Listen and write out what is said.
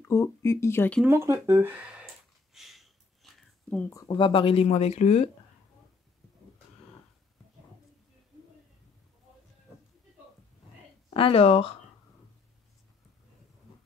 O, U, Y. Il nous manque le E. Donc, on va barrer les mots avec le E. Alors.